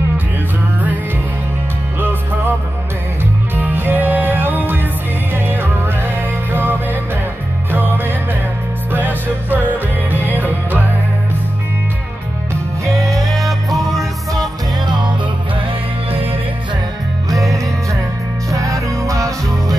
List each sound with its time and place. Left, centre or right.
2.0 s music: right
3.5 s music: right
13.1 s music: centre
13.9 s music: right
17.3 s music: right